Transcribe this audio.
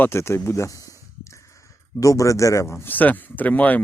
Та й буде добре дерева. Все, тримаємо.